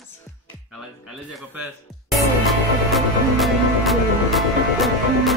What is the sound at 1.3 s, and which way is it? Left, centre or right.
Music, centre.